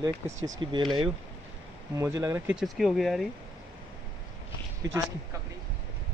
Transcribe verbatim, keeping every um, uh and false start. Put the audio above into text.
किस चीज़ की बेल है ये? मुझे लग रहा है किस चीज़ की होगी यार ये, किस चीज़ की? ककड़ी।